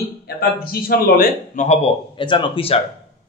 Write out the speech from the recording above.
এটা ডিচিশ্যন ল'লে নহ'ব as N officer.